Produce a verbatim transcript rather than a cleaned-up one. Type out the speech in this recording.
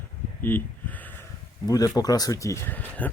І буде по красоті.